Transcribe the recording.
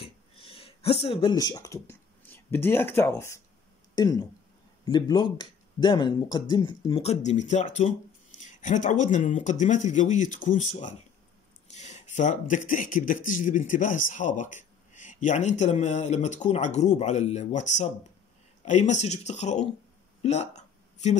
هسه ببلش اكتب. بدي إياك تعرف انه ال blog دائما المقدمة تاعته، احنا تعودنا انه المقدمات القوية تكون سؤال. فبدك تحكي، بدك تجذب انتباه أصحابك. يعني انت لما تكون على group على الواتساب، اي message بتقرأه؟ لا. في.